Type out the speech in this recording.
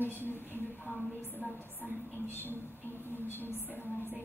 In the palm leaves about some ancient civilization.